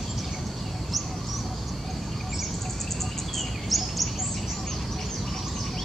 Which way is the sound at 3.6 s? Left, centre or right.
Centre.